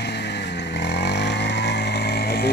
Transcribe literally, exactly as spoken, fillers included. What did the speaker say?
Jadi.